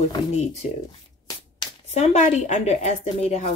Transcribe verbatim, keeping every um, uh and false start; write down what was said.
if you need to. Somebody underestimated how